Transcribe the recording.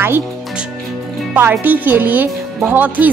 Night party के लिए बहुत ही।